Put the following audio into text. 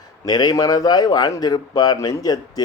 நிறைமனதாய் வாழ்ந்திருப்பார் நெஞ்சத்தில்.